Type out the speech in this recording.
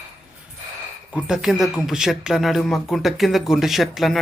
గుట్ట కింద గుంపు చెట్ల నడుమ, గుంట కింద గుండు చెట్ల.